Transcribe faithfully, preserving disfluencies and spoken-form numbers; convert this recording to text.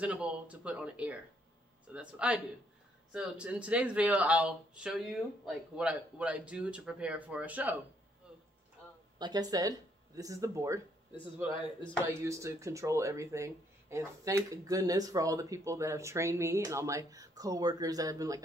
Presentable to put on air. So that's what I do. So in today's video, I'll show you like what I what I do to prepare for a show. Um, like I said, this is the board. This is what I this is what I use to control everything. And thank goodness for all the people that have trained me and all my coworkers that have been like